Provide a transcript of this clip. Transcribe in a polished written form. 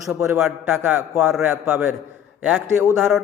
পরিমাণ টাকা কর রেয়াত পাবেন। একটি উদাহরণ।